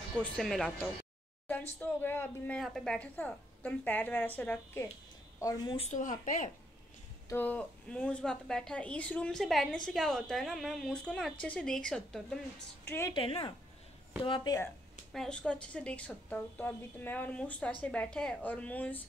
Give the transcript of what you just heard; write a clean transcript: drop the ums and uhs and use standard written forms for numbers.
आपको उससे मिलाता हूँ। लंच तो हो गया, अभी मैं यहाँ पे बैठा था एकदम पैर वैर से रख के, और मूस तो वहाँ पे है, तो मूस वहाँ पे बैठा है। इस रूम से बैठने से क्या होता है ना, मैं मूस को ना अच्छे से देख सकता हूँ, एकदम स्ट्रेट है ना, तो वहाँ पे मैं उसको अच्छे से देख सकता हूँ। तो अभी तो मैं और मूस तो ऐसे बैठे हैं और मूस।